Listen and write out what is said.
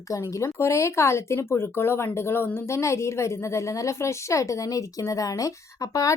ആണെങ്കിലും കുറേ കാലത്തിന് പുഴുക്കളോ വണ്ടുകളോ ഒന്നും തന്നെ അരിയിൽ വരുന്നതല്ല, നല്ല ഫ്രഷ് ആയിട്ട് തന്നെ ഇരിക്കുന്നതാണ്. അപ്പോൾ ആ